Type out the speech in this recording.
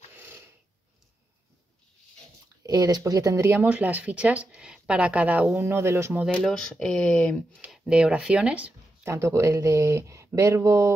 Después ya tendríamos las fichas para cada uno de los modelos de oraciones, tanto el de verbo,